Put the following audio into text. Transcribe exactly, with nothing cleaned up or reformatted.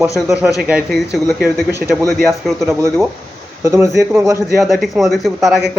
প্রশ্ন তো সরাসরি গাইড থেকে দিচ্ছি, ওগুলো কীভাবে দেখবে সেটা বলে দিয়ে আজকের উত্তরটা বলে দেবো। তো তোমরা যে কোনো ক্লাসে যে অধ্যায় টিক্স মারা দেখছো, তার আগে একটা।